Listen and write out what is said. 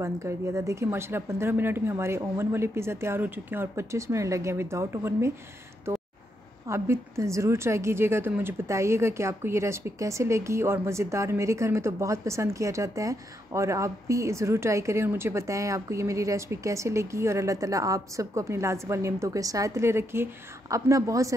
बंद कर दिया था। देखिए माशाल्लाह 15 मिनट में हमारे ओवन वाले पिज़्ज़ा तैयार हो चुके हैं और 25 मिनट लगे हैं विदाउट ओवन में। तो आप भी ज़रूर ट्राई कीजिएगा, तो मुझे बताइएगा कि आपको ये रेसिपी कैसे लगी। और मज़ेदार मेरे घर में तो बहुत पसंद किया जाता है, और आप भी ज़रूर ट्राई करें और मुझे बताएं आपको ये मेरी रेसिपी कैसे लगी। और अल्लाह ताला आप सबको अपनी लाज़वाल नेमतों के साथ ले रखिए। अपना बहुत।